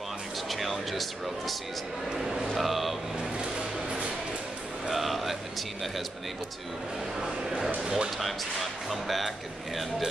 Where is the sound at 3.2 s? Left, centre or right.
Right.